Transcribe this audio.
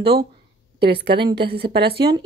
Tres cadenitas de separación.